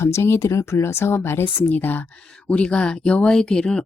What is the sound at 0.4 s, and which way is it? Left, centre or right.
Speech, left.